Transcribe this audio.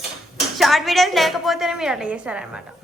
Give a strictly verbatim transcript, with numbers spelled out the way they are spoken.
Short videos లేకపోతేనే మీరు అట్లా చేస్తారనమాట.